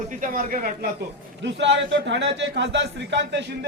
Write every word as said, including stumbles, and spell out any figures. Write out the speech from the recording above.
मार्ग गाठला तो. दुसरा आहे तो ठाण्याचे खासदार श्रीकांत शिंदे.